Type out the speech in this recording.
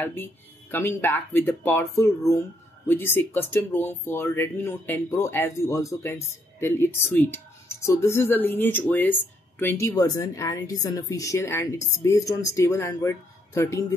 I'll be coming back with the powerful ROM, which is a custom ROM for Redmi Note 10 Pro. As you also can tell, it's sweet. So this is the LineageOS 20 version and it is unofficial and it is based on stable Android 13 with